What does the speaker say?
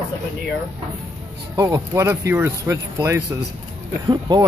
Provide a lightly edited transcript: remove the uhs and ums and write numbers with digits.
Veneer. So what if you were switched places? What